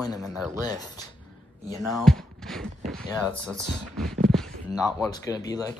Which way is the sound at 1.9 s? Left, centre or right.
Centre.